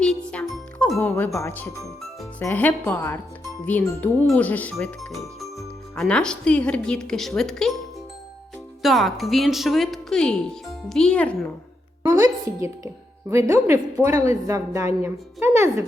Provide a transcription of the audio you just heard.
Дивіться, кого ви бачите? Це гепард. Він дуже швидкий. А наш тигр, дітки, швидкий? Так, він швидкий, вірно. Молодці, дітки, ви добре впорались з завданням та назвали.